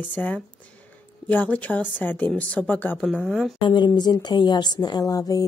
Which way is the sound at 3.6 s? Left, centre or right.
Left.